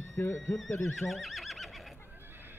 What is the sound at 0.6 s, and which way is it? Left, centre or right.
Speech, left.